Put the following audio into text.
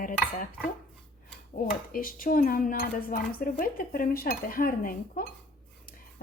Рецепту. От, і що нам треба з вами зробити? Перемішати гарненько.